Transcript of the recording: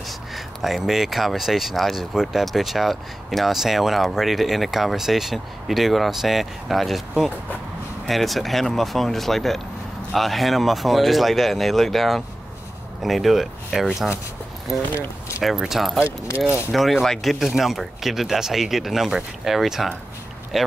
Like mid conversation, I just whip that bitch out. You know what I'm saying? When I'm ready to end the conversation, you dig what I'm saying? And I just boom, hand them my phone just like that. I hand them my phone just like that, and they look down, and they do it every time. Hell yeah. Every time. Yeah. Don't even like get the number. That's how you get the number every time.